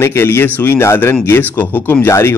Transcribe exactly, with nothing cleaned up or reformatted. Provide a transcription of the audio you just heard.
के लिए सुई नॉर्दर्न गैस को हुक्म जारी।